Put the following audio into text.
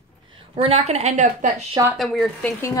We're not going to end up that shot that we were thinking